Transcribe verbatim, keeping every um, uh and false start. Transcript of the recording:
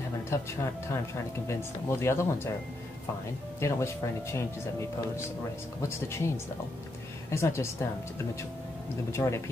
Having a tough time trying to convince them. Well, the other ones are fine. They don't wish for any changes that may pose a risk. What's the change, though? It's not just them. The, maj- the majority of people.